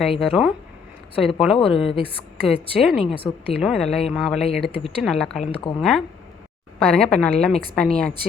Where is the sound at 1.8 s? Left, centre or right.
Left.